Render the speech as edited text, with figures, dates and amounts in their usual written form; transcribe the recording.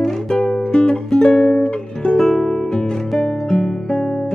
(no speech)